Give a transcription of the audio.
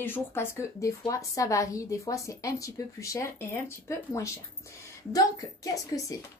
Jours parce que des fois ça varie, des fois c'est un petit peu plus cher et un petit peu moins cher. Donc, qu'est-ce que c'est?